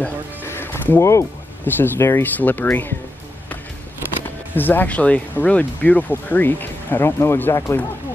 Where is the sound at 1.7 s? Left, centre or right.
Left.